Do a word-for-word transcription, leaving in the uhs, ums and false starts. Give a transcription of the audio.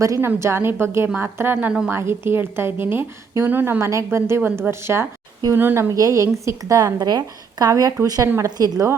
ಬರೀ ನಮ್ಮ ಜಾನಿ ಬಗ್ಗೆ ಮಾತ್ರ ನಾನು ಮಾಹಿತಿ ಹೇಳ್ತಾ ಇದ್ದೀನಿ. ಇವನು ನಮ್ಮ ಮನೆಗೆ ಬಂದು ಒಂದು ವರ್ಷ. ಇವನು ನಮಗೆ ಹೆಂಗೆ ಸಿಕ್ಕದ ಅಂದರೆ, ಕಾವ್ಯ ಟ್ಯೂಷನ್ ಮಾಡ್ತಿದ್ಲು.